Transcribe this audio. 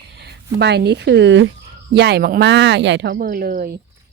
ใบนี้คือใหญ่มากๆ ใหญ่เท่ามือเลย